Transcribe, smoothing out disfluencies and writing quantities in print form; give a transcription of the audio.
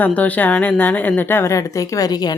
സന്തോഷമാണ് എന്നാണ്. എന്നിട്ട് അവരുടെ അടുത്തേക്ക് വരികയാണ്.